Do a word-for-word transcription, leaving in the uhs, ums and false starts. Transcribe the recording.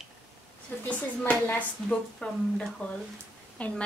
So this is my last book from the haul and my